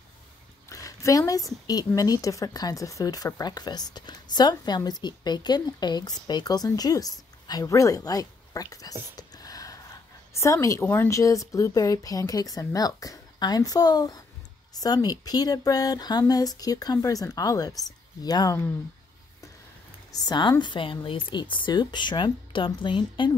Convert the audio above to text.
Families eat many different kinds of food for breakfast. Some families eat bacon, eggs, bagels, and juice. I really like breakfast. Some eat oranges, blueberry pancakes, and milk. I'm full. Some eat pita bread, hummus, cucumbers, and olives. Yum. Some families eat soup, shrimp, dumpling, and